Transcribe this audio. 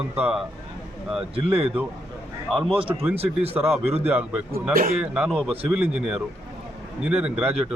ಅಂತ ಜಿಲ್ಲೆ ಇದು. Almost twin cities ಥರ ಅಭಿವೃದ್ಧಿ ಆಗಬೇಕು. ನನಗೆ, ನಾನು ಒಬ್ಬ civil engineering graduate.